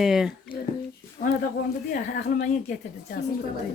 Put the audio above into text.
Ona da kondu diye aklıma yine getirdi Cansu.